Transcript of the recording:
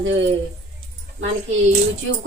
అది మనకి యూట్యూబ్.